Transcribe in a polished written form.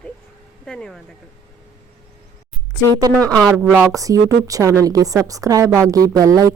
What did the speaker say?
ಧನ್ಯವಾದಗಳು. ಚೇತನ R vlogs YouTube ಚಾನಲ್ಗೆ subscribe ಆಗಿ ಬೆಲ್.